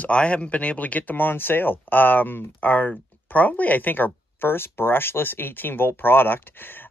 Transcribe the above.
I haven't been able to get them on sale. Probably, I think, our first brushless 18 volt product.